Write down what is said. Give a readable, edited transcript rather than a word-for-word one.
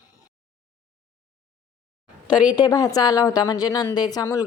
तर इथे भाचा आला होता, म्हणजे नंदेचा मुलगा.